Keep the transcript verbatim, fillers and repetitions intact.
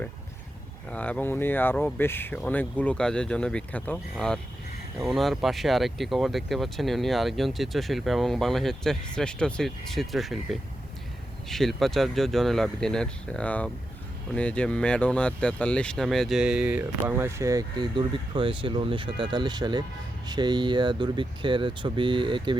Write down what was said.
এবং উনি আরও বেশ অনেকগুলো কাজের জন্য বিখ্যাত। আর ওনার পাশে আরেকটি কবর দেখতে পাচ্ছেন, উনি আরেকজন চিত্রশিল্পী এবং বাংলাদেশের শ্রেষ্ঠ চিত্রশিল্পী শিল্পাচার্য জয়নুল আবেদিনের। উনি যে ম্যাডোনা তেতাল্লিশ নামে যে বাংলাদেশে একটি দুর্ভিক্ষ হয়েছিল উনিশশো তেতাল্লিশ সালে, সেই দুর্ভিক্ষের ছবি এঁকে।